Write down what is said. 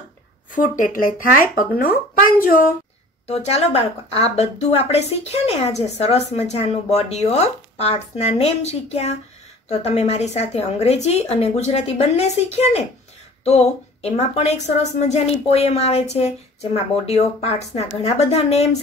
ફૂટ એટલે થાય પગનો પંજો. તો ચાલો બાળકો, આ બધું આપણે શીખ્યા ને આજે સરસ મજાનું બોડી ઓફ પાર્ટ્સના નેમ શીખ્યા. તો તમે મારી સાથે અંગ્રેજી અને ગુજરાતી બંને શીખ્યા ને? તો એમાં પણ એક સરસ મજાની પોએમ આવે છે, જેમાં બોડી ઓફ પાર્ટ્સના ઘણા બધા નેમ્સ.